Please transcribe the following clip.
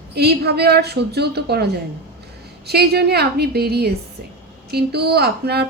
এইভাবে আর সহ্যও তো করা যায় না, সেই জন্যে আপনি বেরিয়ে এসছেন। কিন্তু আপনার